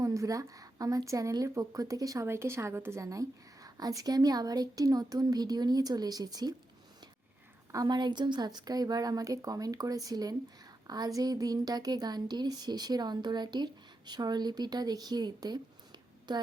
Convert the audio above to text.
বন্ধুরা, আমার চ্যানেলের পক্ষ থেকে সবাইকে স্বাগত জানাই। আজকে আমি আবার একটি নতুন ভিডিও নিয়ে চলে এসেছি। আমার একজন সাবস্ক্রাইবার আমাকে কমেন্ট করেছিলেন আজ এই দিনটাকে গানটির শেষের অন্তরাটির স্বরলিপিটা দেখিয়ে দিতে। তো।